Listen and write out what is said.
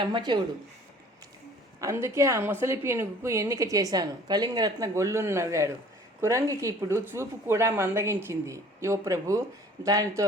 బ్రహ్మచెవుడు. అందుకే ఆ ముసలి పీనుగుకు ఎన్నిక చేశాను. కళింగరత్న గొల్లున నవ్వాడు. కురంగికి ఇప్పుడు చూపు కూడా మందగించింది. యువప్రభు, దానితో.